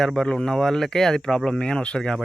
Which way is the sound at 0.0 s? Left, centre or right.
Centre.